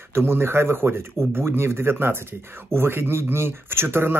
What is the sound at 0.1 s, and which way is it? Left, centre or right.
Speech, right.